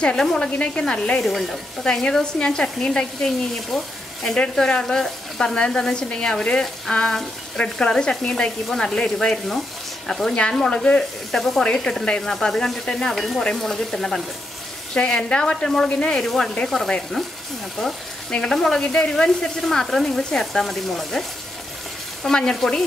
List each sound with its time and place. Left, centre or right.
0.0 s stir: centre
0.6 s speech: centre
1.2 s speech: centre
1.9 s stir: centre
3.7 s speech: centre
4.4 s stir: centre
11.3 s speech: centre
11.6 s stir: centre
13.6 s speech: centre
15.0 s speech: left
15.9 s stir: centre
16.3 s speech: centre
16.5 s stir: centre
22.3 s stir: centre